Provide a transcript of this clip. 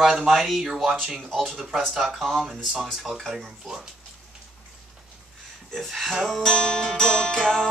I the Mighty, you're watching AlterThePress.com, and this song is called Cutting Room Floor. If hell broke out.